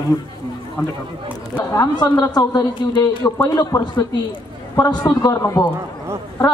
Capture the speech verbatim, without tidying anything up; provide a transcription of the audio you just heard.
रामचन्द्र चौधरीज्यूले यो पहिलो प्रस्तुति प्रस्तुत गर्नुभयो। र।